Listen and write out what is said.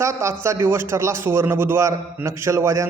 आजचा दिवस ठरला सुवर्ण बुधवार. नक्षलवाद्यां.